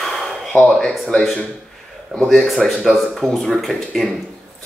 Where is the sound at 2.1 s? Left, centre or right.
Centre.